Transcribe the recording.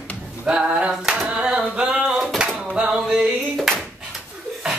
Ba-dum-ba-dum-bum-bum-bum.